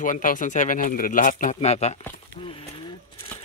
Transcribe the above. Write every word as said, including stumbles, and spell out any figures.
one thousand seven hundred. Lahat-lahat nata.